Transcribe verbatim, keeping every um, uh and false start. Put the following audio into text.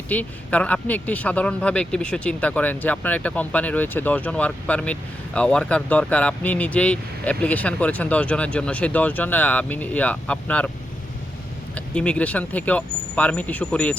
কারণ আপনি একটি সাধারণভাবে একটি বিষয় চিন্তা করেন যে আপনার একটা কোম্পানি রয়েছে, দশজন work permit worker দরকার, আপনি নিজেই অ্যাপ্লিকেশান করেছেন দশজনের জন্য, সেই দশজন আপনার ইমিগ্রেশন থেকেও পারমিট ইস্যু করিয়েছে।